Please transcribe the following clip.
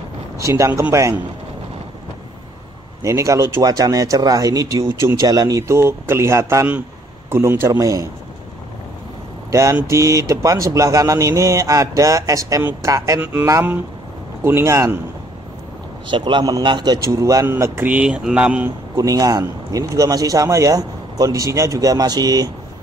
Sindang Kempeng. Ini kalau cuacanya cerah, ini di ujung jalan itu kelihatan Gunung Cerme. Dan di depan sebelah kanan ini ada SMKN 6 Kuningan, Sekolah Menengah Kejuruan Negeri 6 Kuningan. Ini juga masih sama ya, kondisinya juga masih